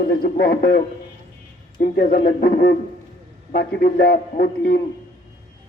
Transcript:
যুগ্ম আহ্বায়ক ইমতিয়াজ আহমেদ বুলবুল, বাকি বিল্লাহ, মতিন।